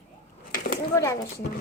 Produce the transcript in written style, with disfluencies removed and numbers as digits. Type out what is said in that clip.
찡그리 아저씨.